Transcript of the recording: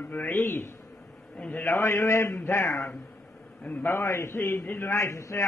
The east, and said, oh, you live in town. And boy, she didn't like to stay.